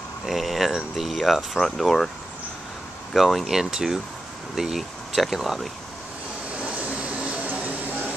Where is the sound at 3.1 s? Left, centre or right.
Centre.